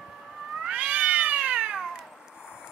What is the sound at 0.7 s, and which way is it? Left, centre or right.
Cat, right.